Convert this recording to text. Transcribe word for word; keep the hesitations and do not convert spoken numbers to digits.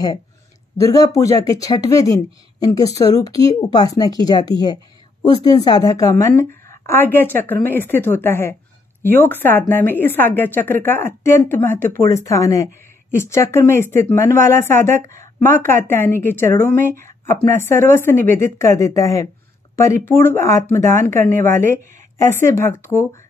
है। दुर्गा पूजा के छठवें दिन इनके स्वरूप की उपासना की जाती है। उस दिन साधक का मन आज्ञा चक्र में स्थित होता है। योग साधना में इस आज्ञा चक्र का अत्यंत महत्वपूर्ण स्थान है। इस चक्र में स्थित मन वाला साधक माँ कात्यायनी के चरणों में अपना सर्वस्व निवेदित कर देता है। परिपूर्ण आत्मदान करने वाले ऐसे भक्त को।